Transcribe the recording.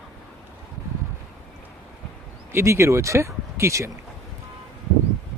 এদিকে রয়েছে কিচেন।